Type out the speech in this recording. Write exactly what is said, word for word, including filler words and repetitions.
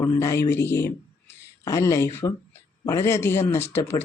ഉണ്ടായി വരികയും ആ ലൈഫും വളരെയധികം നഷ്ടപ്പെടു.